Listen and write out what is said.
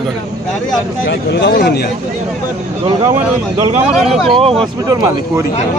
দলগাঁৱৰ হইলে তো হসপিটাল মালিক।